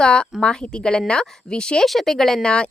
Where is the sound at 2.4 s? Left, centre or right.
Left.